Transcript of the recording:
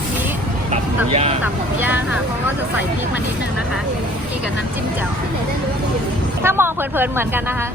นี้ ตับหมูย่าง ตับหมูย่างค่ะเขาก็จะใส่พริกมานิดนึงนะคะกินกับน้ำจิ้มแจ่ว ถ้ามองเผินๆเหมือนกันนะคะ